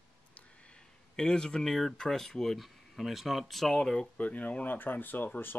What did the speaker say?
It is veneered pressed wood. I mean, it's not solid oak, but you know, we're not trying to sell it for a solid.